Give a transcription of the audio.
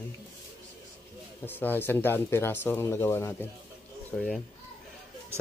Nasa 100 piraso ang nagawa natin. So yan.